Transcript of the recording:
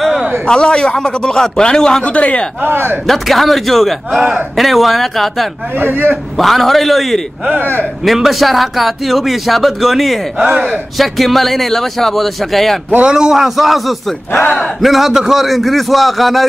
Allah iyo Xamarka dulqaad. War anigu waxaan ku darayaa dadka Xamar jooga inay waana qaataan. Waxaan horay loo yidhi, ninba shaar ha qaatiyo hub iyo shaabad gooniyahe, shaki male inay laba shabaab wada shaqeeyaan. War anigu waxaan soo xasuustay nin hadda ka hor Ingiriis waa aqaanaa.